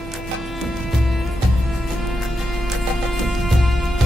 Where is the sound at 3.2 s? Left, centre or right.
Centre.